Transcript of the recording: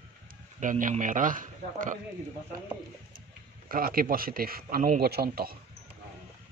Dan yang merah ke aki positif. Anu gue contoh.